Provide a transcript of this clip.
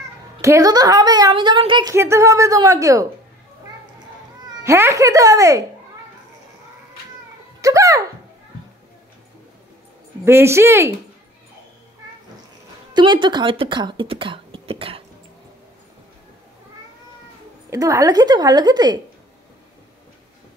খেতে তো হবে, আমি যখন খাই খেতে হবে তোমাকেও। হ্যাঁ খেতে হবে। বেশি তুমি একটু খাও, একটু খাও, একটু খাও, একটু খাও, একটু ভালো খেতে, ভালো খেতে।